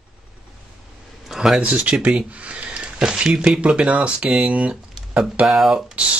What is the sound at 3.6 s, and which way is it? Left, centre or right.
Speech, right.